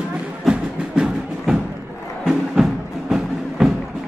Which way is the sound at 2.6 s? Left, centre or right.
Centre.